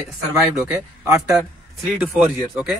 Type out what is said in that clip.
Survived, okay, after 3 to 4 years, okay.